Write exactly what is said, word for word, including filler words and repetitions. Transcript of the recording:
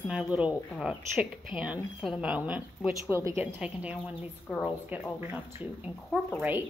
My little uh, chick pen for the moment, which will be getting taken down when these girls get old enough to incorporate.